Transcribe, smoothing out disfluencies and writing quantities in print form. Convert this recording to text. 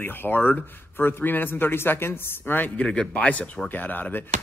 Hard for 3 minutes and 30 seconds, right? You get a good biceps workout out of it.